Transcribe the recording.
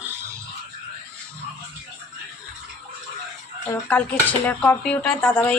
এবার কালকে ছেলের কম্পিউটার দাদাভাই।